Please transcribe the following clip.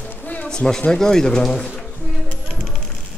Smacznego i dobranoc.